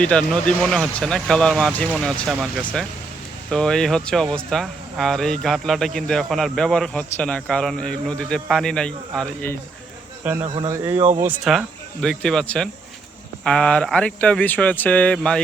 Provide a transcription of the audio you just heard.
এটা নদী মনে হচ্ছে না, খেলার মাঠই মনে হচ্ছে আমার কাছে। তো এই হচ্ছে অবস্থা। আর এই ঘাটলাটা কিন্তু এখন আর ব্যবহার হচ্ছে না, কারণ এই নদীতে পানি নাই। আর এই ফেনাখোনার এই অবস্থা দেখতে পাচ্ছেন। আর আরেকটা বিষয় হচ্ছে,